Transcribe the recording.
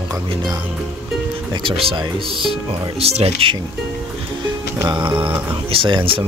Kami ng exercise or stretching. Isa yan sa